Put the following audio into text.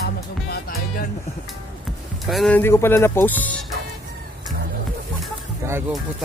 Masumpa tayo dyan. Kaya na hindi ko pala na-post. Gago puta.